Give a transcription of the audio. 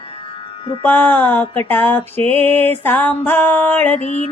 कृपा कटाक्षे सांभाळ.